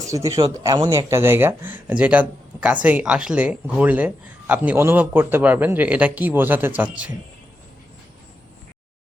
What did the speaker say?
স্মৃতিসৌধ এমনই একটা জায়গা যেটা কাছেই আসলে, ঘুরলে আপনি অনুভব করতে পারবেন যে এটা কি বোঝাতে চাচ্ছে।